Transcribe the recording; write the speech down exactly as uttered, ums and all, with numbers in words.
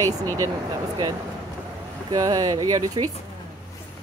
Face and he didn't. That was good. Good. Are you out of treats?